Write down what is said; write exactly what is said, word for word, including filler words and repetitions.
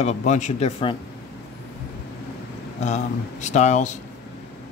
Have a bunch of different um, styles.